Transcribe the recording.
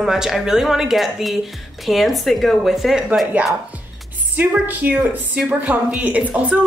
Much. I really want to get the pants that go with it, but yeah, super cute, super comfy. It's also